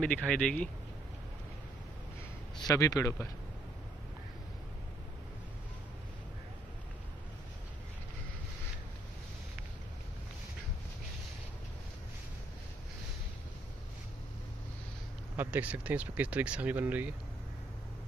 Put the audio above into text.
भी दिखाई देगी सभी पेड़ों पर। आप देख सकते हैं इस पर किस तरीके से सामी बन रही है।